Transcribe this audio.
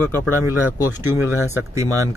का कपड़ा मिल रहा है, कॉस्ट्यूम मिल रहा है शक्तिमान।